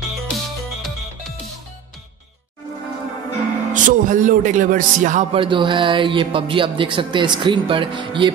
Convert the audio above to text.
So hello tech lovers, यहाँ पर जो है ये PUBG आप देख सकते हैं स्क्रीन पर। ये।